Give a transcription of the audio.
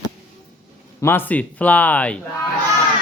মাছি, ফ্লাই।